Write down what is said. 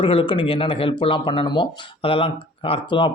அவர்களுக்கு நீங்கள் என்னென்ன ஹெல்ப்பெல்லாம் பண்ணணுமோ அதெல்லாம் அற்புதமாக.